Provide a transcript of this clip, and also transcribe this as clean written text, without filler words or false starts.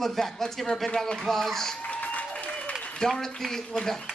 Levesque. Let's give her a big round of applause. Dorothy Levesque.